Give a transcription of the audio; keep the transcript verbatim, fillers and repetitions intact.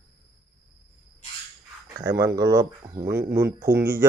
ไขมันก็ลดมึงนุนพุงเยอะ